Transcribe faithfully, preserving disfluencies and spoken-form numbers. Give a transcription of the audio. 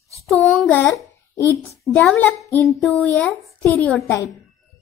Stronger, it developed into a stereotype.